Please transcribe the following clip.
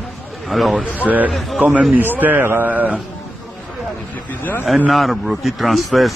Alors, c'est comme un mystère, un arbre qui transperce.